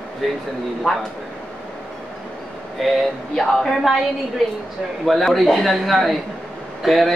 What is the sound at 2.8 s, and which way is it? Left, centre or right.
Speech, centre.